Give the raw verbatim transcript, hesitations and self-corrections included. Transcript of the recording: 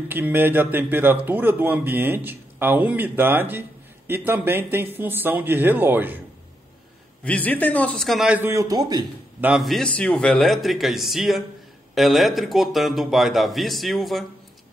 Que mede a temperatura do ambiente, a umidade e também tem função de relógio. Visitem nossos canais do YouTube, Davi Silva Elétrica e Cia, Elétrico Otan Dubai Davi Silva.